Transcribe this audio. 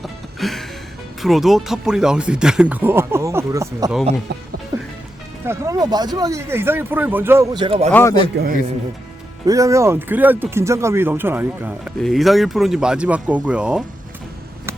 프로도 top ball이 나올 수 있다는 거. 아, 너무 노렸습니다. 너무. 자, 그러면 마지막에 이게 이상일 프로님 먼저 하고 제가 마지막 아, 네. 할게요. 알겠습니다. 왜냐면 그래야 또 긴장감이 넘쳐나니까. 예, 이상일 프로님 마지막 거고요.